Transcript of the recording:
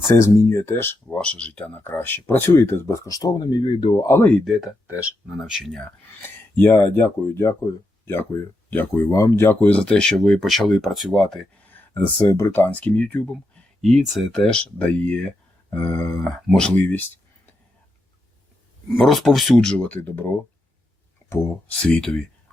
Це змінює теж ваше життя на краще. Працюєте з безкоштовними відео, але йдете теж на навчання. Я дякую, дякую, дякую, дякую вам. Дякую за те, що ви почали працювати з британським YouTube, і це теж дає можливість розповсюджувати добро по світові.